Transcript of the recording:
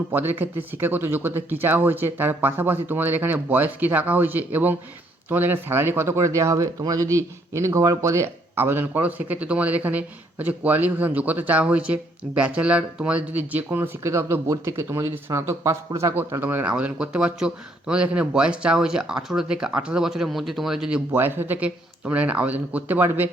পদের ক্ষেত্রে শিক্ষাগত যোগ্যতা কী চাওয়া হয়েছে, তার পাশাপাশি তোমাদের এখানে বয়স কী রাখা হয়েছে এবং তোমাদের এখানে স্যালারি কত করে দেওয়া হবে। তোমরা যদি এনগ্রেভার পদে আবেদন করো, সেক্ষেত্রে তোমাদের এখানে হচ্ছে কোয়ালিফিকেশান যোগ্যতা চাওয়া হয়েছে ব্যাচেলার। তোমাদের যদি যে কোনো স্বীকৃতপ্রাপ্ত বোর্ড থেকে তোমরা যদি স্নাতক পাস করে থাকো, তাহলে তোমরা এখানে আবেদন করতে পারছো। তোমাদের এখানে বয়স চাওয়া হয়েছে 18 থেকে 28 বছরের মধ্যে তোমাদের যদি বয়স হয়ে থাকে, তোমরা এখানে আবেদন করতে পারবে।